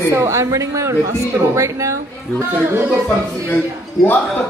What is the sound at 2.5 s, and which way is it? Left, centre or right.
Speech, right.